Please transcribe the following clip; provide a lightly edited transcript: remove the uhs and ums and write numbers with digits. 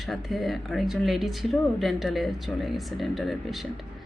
সাথে আরেকজন লেডি ছিল, ডেন্টালে চলে গেছে, ডেন্টালের পেশেন্ট।